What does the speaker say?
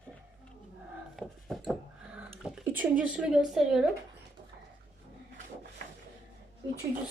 Üçüncüsünü gösteriyorum. Üçüncüsü.